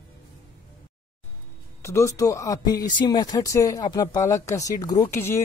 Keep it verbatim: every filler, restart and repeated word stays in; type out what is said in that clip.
तो दोस्तों आप भी इसी मेथड से अपना पालक का सीड ग्रो कीजिए।